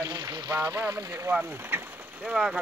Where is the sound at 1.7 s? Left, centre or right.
Right.